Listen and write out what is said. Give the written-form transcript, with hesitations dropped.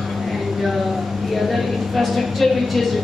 And the other infrastructure which is.